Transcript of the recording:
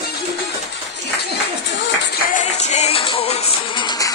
Tut gerçek olsun.